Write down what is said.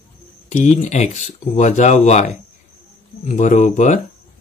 3x वजा वाय बरोबर.